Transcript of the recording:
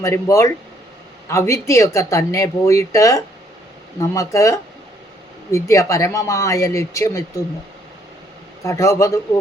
വരുമ്പോൾ അവിദ്യയൊക്കെ തന്നെ പോയിട്ട് നമുക്ക് വിദ്യ പരമമായ ലക്ഷ്യമെത്തുന്നു.